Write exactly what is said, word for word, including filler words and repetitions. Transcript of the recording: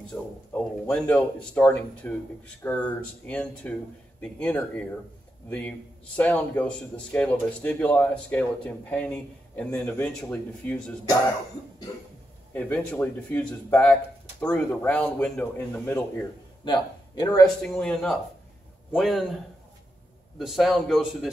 Oval window is starting to excurse into the inner ear. The sound goes through the scala vestibuli, scala tympani, and then eventually diffuses back, eventually diffuses back through the round window in the middle ear. Now, interestingly enough, when the sound goes through this